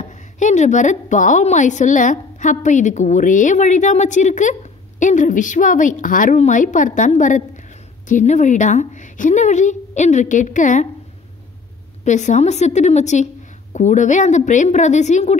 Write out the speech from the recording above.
என்று பரத் பாவமாய் சொல்ல, அப்ப இதுக்கு ஒரே வழிதான் மச்சி இருக்கு என்று விஸ்வாவை ஆர்வமாய் பார்த்தான் பரத். என்ன வழிடா, என்ன வழி என்று கேட்க, பேசாம செத்துடு மச்சி, கூடவே அந்த பிரேம் பிரதேசையும்.